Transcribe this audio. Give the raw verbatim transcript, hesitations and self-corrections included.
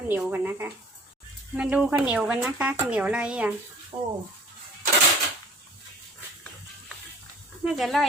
าวเหนียวกันนะคะ มาดูข้าวเหนียวกันนะคะข้าวเหนียวอะไรอ่ะ โอ้ น่าจะร่อย